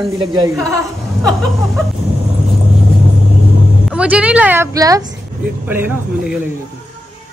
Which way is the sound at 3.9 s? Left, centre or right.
Centre.